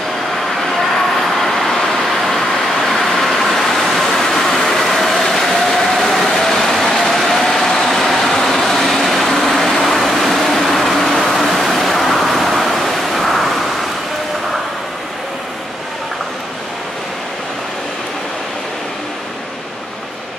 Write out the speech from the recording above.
(no speech)